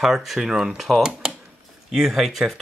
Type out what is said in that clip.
Paratuner on top, UHF